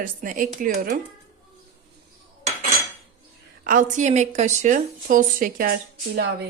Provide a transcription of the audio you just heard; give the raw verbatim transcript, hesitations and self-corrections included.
İçerisine ekliyorum. altı yemek kaşığı toz şeker ilave.